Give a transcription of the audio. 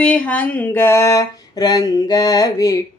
Vihanga Ranga.